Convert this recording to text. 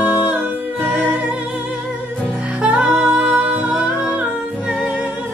Amen. Amen.